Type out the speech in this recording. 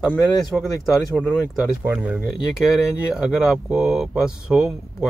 अब मेरे इस वक्त 41 ऑर्डर में 41 पॉइंट मिल गए। ये कह रहे हैं जी अगर आपको पास 100।